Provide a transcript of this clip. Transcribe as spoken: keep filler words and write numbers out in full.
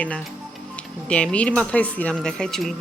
না। ড্যামির মাথায় সিরাম দেখায় চুল।